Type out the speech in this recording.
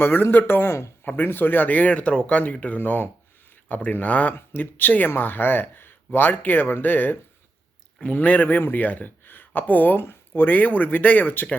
விழுந்துட்டோம் அப்படின்னு சொல்லி அதே இடத்துல உட்காந்துக்கிட்டு இருந்தோம் அப்படின்னா நிச்சயமாக வாழ்க்கையில் வந்து முன்னேறவே முடியாது. அப்போது ஒரே ஒரு விதையை வச்சுக்கங்க.